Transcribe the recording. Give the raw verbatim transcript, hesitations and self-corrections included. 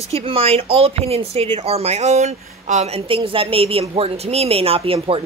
Keep in mind, all opinions stated are my own, um, and things that may be important to me may not be important.